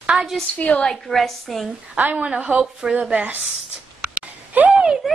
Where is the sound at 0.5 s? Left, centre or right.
Left.